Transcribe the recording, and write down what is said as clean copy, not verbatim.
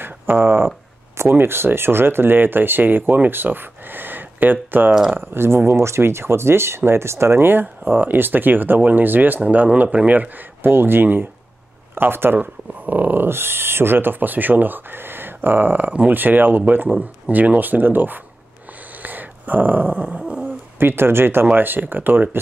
Комиксы, сюжеты для этой серии комиксов. Это вы можете видеть их вот здесь, на этой стороне, из таких довольно известных, да, ну, например, Пол Дини, автор сюжетов, посвященных мультсериалу «Бэтмен» 90-х годов. Питер Джей Томаси, который